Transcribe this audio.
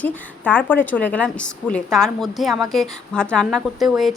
তারপরে চলে গেলাম স্কুলে। তার মধ্যে আমাকে ভাত রান্না করতে হয়েছে।